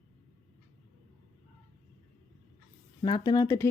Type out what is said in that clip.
নাড়তে নাড়তে ঠিক।